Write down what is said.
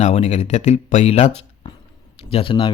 नावं निघाली. त्यातील पहिलाच ज्याचं नाव.